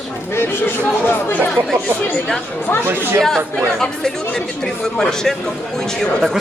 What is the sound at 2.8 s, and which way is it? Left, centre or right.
Speech, right.